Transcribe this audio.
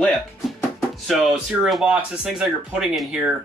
Lip. So cereal boxes, things that you're putting in here.